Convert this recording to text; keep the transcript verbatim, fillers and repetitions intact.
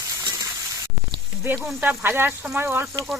বেগুনটা ভাজার সময় অল্প করে।